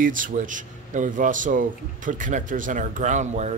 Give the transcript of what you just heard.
Switch, and we've also put connectors on our ground wire.